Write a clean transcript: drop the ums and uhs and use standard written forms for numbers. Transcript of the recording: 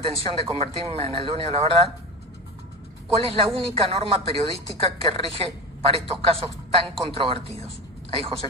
Pretensión de convertirme en el dueño de la verdad, ¿cuál es la única norma periodística que rige para estos casos tan controvertidos? Ahí José.